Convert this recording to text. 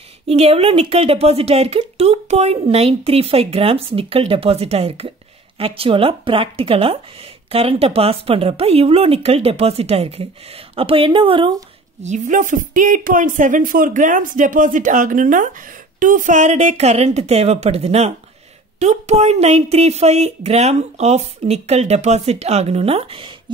இங்கே எவ்வளோ nickel deposit ஆயிருக்கு? 2.935 grams nickel deposit ஆயிருக்கு. ஆக்சுவலாக ப்ராக்டிக்கலாக கரண்ட்டை பாஸ் பண்ணுறப்ப இவ்வளோ நிக்கல் டெபாசிட் ஆயிருக்கு. அப்போ என்ன வரும்? இவ்வளோ 58.74 grams deposit ஆகணும்னா 2 Faraday current தேவைப்படுதுன்னா, 2.935 gram of nickel deposit ஆகணும்னா.